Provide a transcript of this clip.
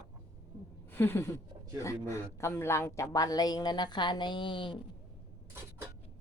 เชื่อฝีมือ กำลังจะบรรเลงแล้วนะคะนี่